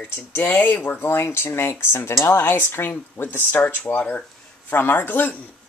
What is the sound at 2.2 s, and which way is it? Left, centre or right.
Speech, left.